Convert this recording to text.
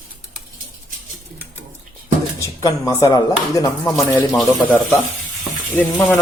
Chicken masala ಅಲ್ಲ, ಇದು ನಮ್ಮ ಮನೆಯಲ್ಲಿ ಮಾಡುವ ಪದಾರ್ಥ. ಇದು ನಿಮ್ಮ ಮನೆ.